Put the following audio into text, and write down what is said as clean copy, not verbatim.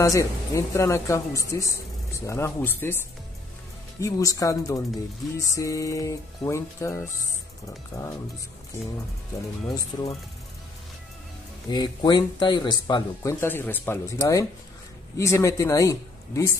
A hacer? Entran acá a ajustes, se dan ajustes y buscan donde dice cuentas, por acá, donde dice que ya les muestro, cuenta y respaldo, cuentas y respaldo, ¿sí la ven? Y se meten ahí, listo.